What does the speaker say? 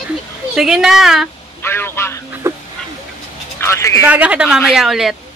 Sige na. Bayo ka. O, sige. Tawagan kita mamaya ulit.